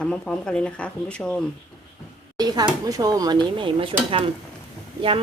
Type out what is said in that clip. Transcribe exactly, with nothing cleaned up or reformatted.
ทำพร้อมๆกันเลยนะคะ คุณผู้ชม สวัสดีค่ะคุณผู้ชมวันนี้แม่มาชวนทำ ยำ